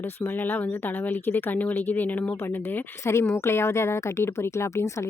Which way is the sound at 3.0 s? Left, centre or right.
Left.